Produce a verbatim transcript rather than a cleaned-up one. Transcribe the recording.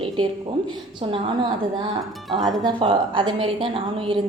சொல்லிகிட்டே இருக்கும். ஸோ நானும் அதை தான் அதுதான் ஃபா அதேமாரி தான் நானும் இருந்தேன்.